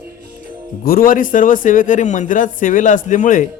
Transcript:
गुरुवारी सर्व सेवेकरी मंदिरात सेवेला असल्यामुळे.